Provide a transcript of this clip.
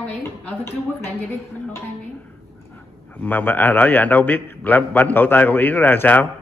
Yến. Cứ quyết định vậy đi, bánh lỗ tai con Yến. Mà đó giờ anh đâu biết bánh lỗ tai con Yến nó ra sao.